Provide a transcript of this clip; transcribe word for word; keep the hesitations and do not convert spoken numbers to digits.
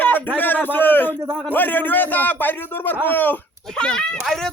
ওই রেডি হয়ে থাক, বাইরে দৌড় মারবো। আচ্ছা। বাইরে।